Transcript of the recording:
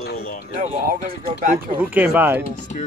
No, we're all going to go back. Who came by?